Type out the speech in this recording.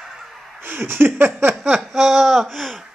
Yeah.